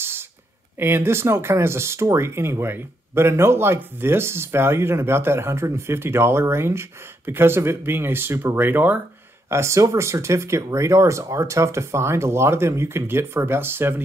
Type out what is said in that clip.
And this note kind of has a story anyway, but a note like this is valued in about that $150 range because of it being a SuperRadar. Silver certificate radars are tough to find. A lot of them you can get for about